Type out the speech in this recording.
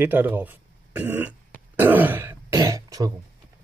Steht da drauf? Entschuldigung.